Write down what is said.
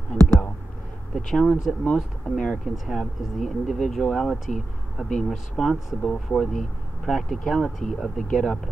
and go. The challenge that most Americans have is the individuality of being responsible for the practicality of the get up.